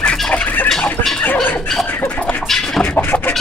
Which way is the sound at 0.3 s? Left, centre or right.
Left.